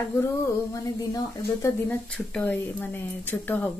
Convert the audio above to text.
ଆଗରୁ ମାନେ ଦିନ, ଏବେ ତ ଦିନ ଛୋଟ, ମାନେ ଛୋଟ ହବ।